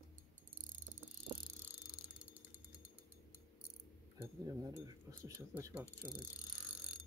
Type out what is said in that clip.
Erdrian, po prostu się zaświadczyć.